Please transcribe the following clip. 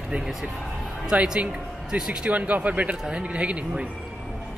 देंगे सिर्फ। तो I think 361 का ऑफर बेटर था, है कि नहीं? वही।